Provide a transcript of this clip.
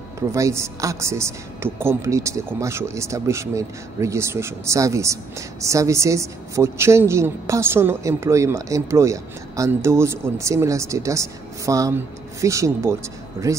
Provides access to complete the commercial establishment registration service. Services for changing personal employer and those on similar status, farm, fishing boats,